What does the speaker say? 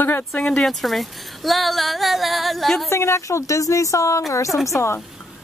Go ahead, sing and dance for me. La la la la la. You have to sing an actual Disney song or some song.